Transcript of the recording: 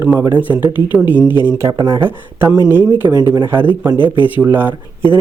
சர்மாவிடம் சென்று T20 இந்திய அணியின் கேப்டனாக தம்மை நியமிக்க வேண்டும் என ஹர்திக் பாண்டியா பேசியுள்ளார். இதனை